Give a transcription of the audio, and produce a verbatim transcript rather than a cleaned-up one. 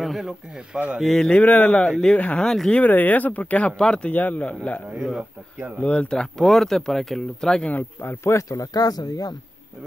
Libre lo que se paga. Y libre de la, libre, ajá, libre de eso, porque es aparte ya la, la, lo, lo del transporte para que lo traigan al, al puesto, a la casa, digamos.